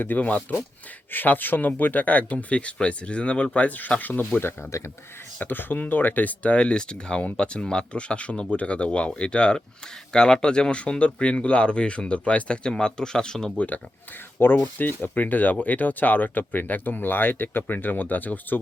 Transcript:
দিব মাত্র 790 টাকা, একদম fixed price, reasonable price 790 টাকা। দেখেন এত সুন্দর একটা স্টাইলিস্ট গাউন পাচ্ছেন মাত্র 790 টাকাতে। ওয়াও, এটার কালারটা যেমন সুন্দর, প্রিন্টগুলো আরও বেশি সুন্দর। প্রাইস থাকছে মাত্র 790 টাকা। পরবর্তী প্রিন্টে যাব। এটা হচ্ছে আরও একটা প্রিন্ট, একদম লাইট একটা প্রিন্টের মধ্যে আছে, খুব।